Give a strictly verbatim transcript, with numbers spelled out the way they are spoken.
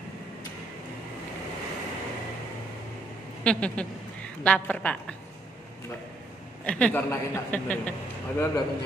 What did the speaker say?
Lapar, Pak. Enggak. Ini karena enak sebenarnya. Padahal udah kenyang.